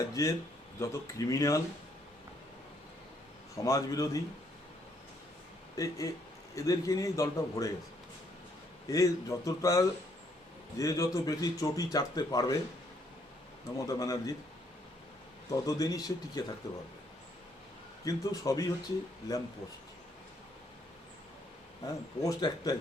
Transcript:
রাজ্যের যত ক্রিমিনাল, সমাজবিরোধী, এদেরকে নিয়েই দলটা ভরে গেছে। এ যতটা যে যত বেশি চটি চাটতে পারবে মমতা ব্যানার্জির, ততদিনই সে টিকে থাকতে পারবে। কিন্তু সবই হচ্ছে ল্যাম্প পোস্ট। হ্যাঁ, পোস্ট একটাই।